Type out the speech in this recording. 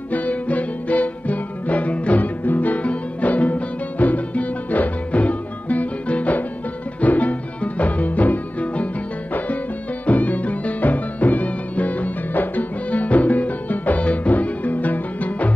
(no speech)